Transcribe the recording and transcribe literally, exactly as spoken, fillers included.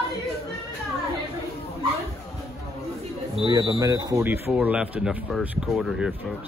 We have a minute forty-four left in the first quarter here, folks.